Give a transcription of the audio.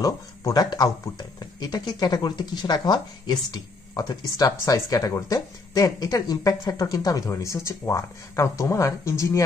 Product output দেয়। এটাকে ক্যাটাগরিতে কিসে রাখা হয়? এসটি, অর্থাৎ স্টাফ সাইজ ক্যাটাগরিতে। দেন এটার ইম্প্যাক্ট ফ্যাক্টর কিন্তু আমি ধরে নিচ্ছি হচ্ছে 1, কারণ তোমার ইঞ্জিনিয়ার।